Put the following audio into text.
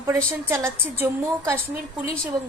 Operation চালাচ্ছে জম্মু ও Kashmir police এবং।